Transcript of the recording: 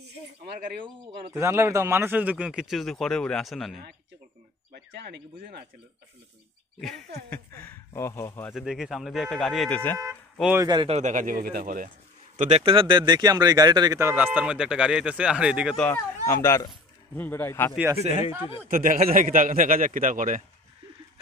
আমার গাড়িও ওখানে। তো জানলা তখন মানুষের যদি কিচ্ছু যদি করে উড়ে আসে না নি? না, কিচ্ছু করতো না। বাচ্চা না নাকি, বুঝে না আসলে তুমি। ও হো হো, আচ্ছা দেখি সামনে দিয়ে একটা গাড়ি আইতেছে, ওই গাড়িটাও দেখা যাবো কিতা করে। তো দেখতে স্যার, দেখি আমরা এই গাড়িটা কিতা করে, রাস্তার মধ্যে একটা গাড়ি আইতেছে, আর এদিকে তো আমরার হাতি আছে, তো দেখা যাক কিতা করে।